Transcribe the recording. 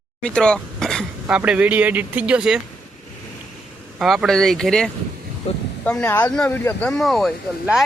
મિત્રો, આપણે video edit થઈ ગયો છે. હવે આપણે જઈ ઘરે. તો તમને આજનો વિડીયો ગમ્યો હોય તો લાઈક.